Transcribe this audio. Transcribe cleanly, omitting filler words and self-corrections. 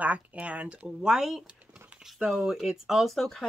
Black and white. So it's also kind